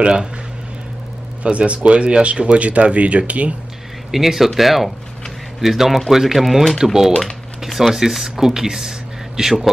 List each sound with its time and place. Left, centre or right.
0.0 s speech: right
1.4 s speech: right
2.4 s speech: right
4.1 s speech: centre
6.8 s speech: centre
7.6 s speech: centre
7.9 s speech: centre